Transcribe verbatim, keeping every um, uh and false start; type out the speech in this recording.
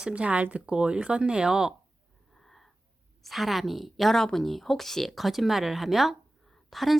말씀 잘 듣고 읽었네요. 사람이, 여러분이 혹시 거짓말을 하면 다른